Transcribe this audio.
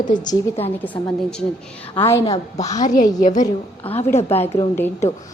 జీవితానికి సంబంధించినది. ఆయన భార్య ఎవరు, ఆవిడ బ్యాక్గ్రౌండ్ ఏంటో.